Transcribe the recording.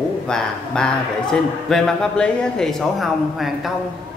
Và 3 vệ sinh. Về mặt pháp lý thì sổ hồng hoàn công.